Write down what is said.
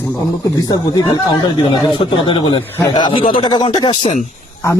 অন্য তো বিচারপতি খালি কাউন্টার দিবেন না, সত্য কথাটা বলেন। আপনি কত টাকা কন্ট্রাক্টে আসছেন? আমি।